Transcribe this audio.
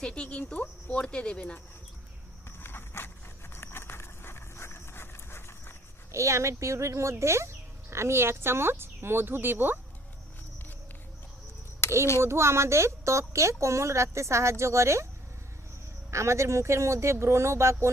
সেটি কিন্তু পড়তে দেবে না। এই আমের পিউরির মধ্যে আমি 1 চামচ মধু দিব। এই মধু আমাদের ত্বককে কোমল রাখতে সাহায্য করে। আমাদের মুখের মধ্যে ব্রণ বা কোনো